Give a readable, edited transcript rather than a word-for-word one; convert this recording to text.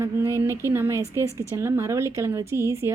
இன்றைக்கி நம்ம எஸ்கேஎஸ் கிச்சனில் மரவள்ளிக்கிழங்கு வச்சு ஈஸியாக